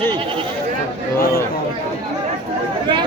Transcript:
ও।